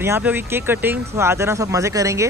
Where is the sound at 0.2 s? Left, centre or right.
Right.